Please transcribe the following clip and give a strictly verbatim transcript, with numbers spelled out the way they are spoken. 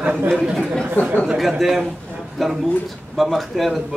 הרבה בשביל לקדם תרבות במחתרת.